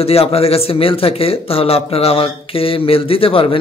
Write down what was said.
যদি আপনাদের কাছে মেল থাকে তাহলে আপনারা আমাকে মেল দিতে পারবেন।